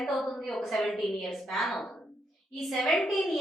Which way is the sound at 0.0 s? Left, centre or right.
Centre.